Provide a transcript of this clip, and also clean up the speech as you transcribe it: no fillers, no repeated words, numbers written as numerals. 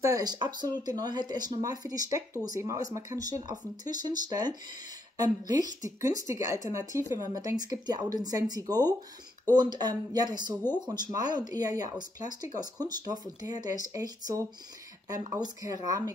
Da ist absolute Neuheit, der ist normal für die Steckdose eben aus. Man kann schön auf den Tisch hinstellen. Richtig günstige Alternative, wenn man denkt, es gibt ja auch den Sensee Go. Und ja, der ist so hoch und schmal und eher ja aus Plastik, aus Kunststoff. Und der ist echt so aus Keramik.